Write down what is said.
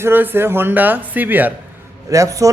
রয়েছে Honda CBR Repsol.